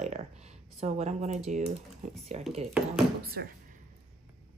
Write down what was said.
Later. So what I'm gonna do, let me see if I can get it down closer.